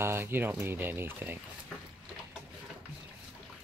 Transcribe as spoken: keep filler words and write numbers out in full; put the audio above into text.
Uh, you don't need anything.